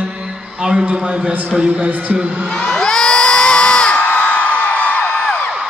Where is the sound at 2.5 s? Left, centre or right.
Centre.